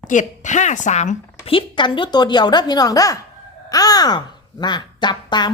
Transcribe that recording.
753 ผิดกันอยู่ตัวเดียวเด้อพี่น้องเด้อ อ้าว นะ จับตา